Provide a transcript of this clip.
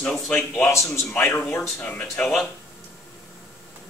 Snowflake blossoms miterwort, Mitella.